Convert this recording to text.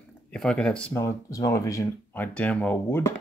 If I could have smell-o-vision, I damn well would.